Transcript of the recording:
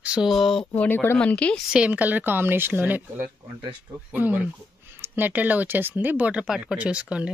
So ఓణి కూడా మనకి same colour కాంబినేషన్లోనే colour contrast full work. నెట్టెడ్లో వచ్చేస్తుంది. బోర్డర్ పార్ట్ కూడా చూసుకోండి.